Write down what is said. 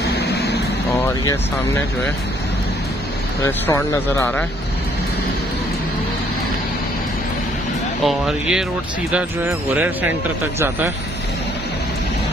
और ये सामने जो है रेस्टोरेंट नज़र आ रहा है। और ये रोड सीधा जो है गुरेर सेंटर तक जाता है।